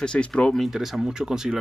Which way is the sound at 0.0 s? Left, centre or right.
Centre.